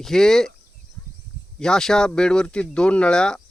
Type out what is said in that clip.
हे ह्या अशा बेडवरती दोन नळ्या